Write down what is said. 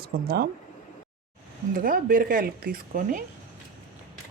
చేసుకుందాం. ముందుగా బీరకాయలు తీసుకొని.